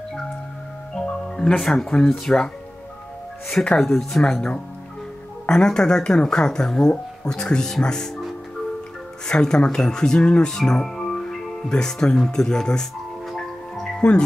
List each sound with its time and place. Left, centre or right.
0.9 s music: centre
1.6 s speech: centre
2.3 s speech: left
3.8 s speech: centre
4.2 s speech: centre
9.3 s speech: centre
13.3 s music: centre